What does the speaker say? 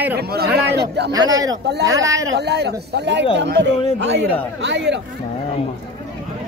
4000 4000 4000 950 1000 1000. ஆமா.